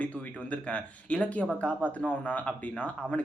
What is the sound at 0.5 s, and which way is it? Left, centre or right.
Speech, left.